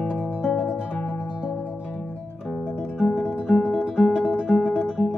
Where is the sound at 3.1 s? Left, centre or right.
Centre.